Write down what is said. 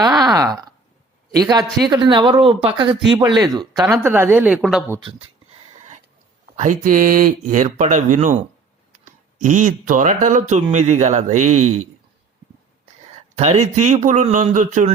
ఇక ఆ చీకటిని ఎవరు పక్కకు తీయబడలేదు, తనంతట అదే లేకుండా పోతుంది. అయితే ఏర్పడ విను, ఈ తొరటలు 9 గలదై తరితీపులు నొందుచుండి.